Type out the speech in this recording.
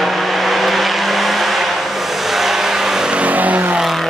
(no speech)